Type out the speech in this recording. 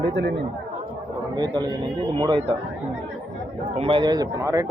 రెండు ఈతలు ఈనింది, ఇది మూడో ఈత. 95,000 చెప్తున్నా రేటు.